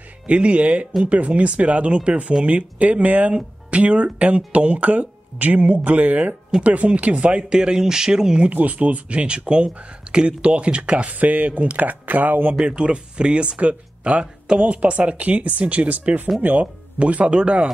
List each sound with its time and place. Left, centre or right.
0.3 s speech: right
7.4 s speech: centre
8.5 s speech: right
12.6 s speech: right
17.0 s speech: right